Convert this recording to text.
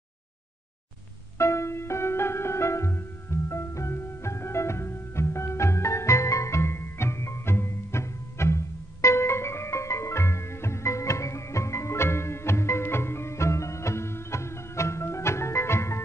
(no speech)